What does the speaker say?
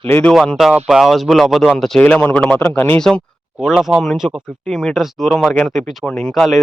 లేదు అంత పాసిబుల్ అవ్వదు, అంత చేయలేము అనుకుంటే మాత్రం కనీసం కోళ్ల ఫామ్ నుంచి ఒక 50 మీటర్స్ దూరం వరకైనా తెప్పించుకోండి. ఇంకా లేదు.